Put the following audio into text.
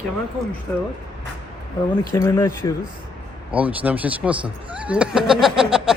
Kemer koymuşlar bak. Arabanın kemerini açıyoruz. Oğlum içinden bir şey çıkmasın. Yok ya.